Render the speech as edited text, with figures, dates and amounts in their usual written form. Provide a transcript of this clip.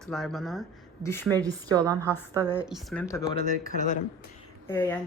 Bana. Düşme riski olan hasta ve ismim, tabii oraları karalarım. Yani.